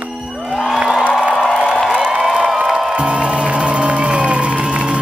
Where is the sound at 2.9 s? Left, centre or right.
Right.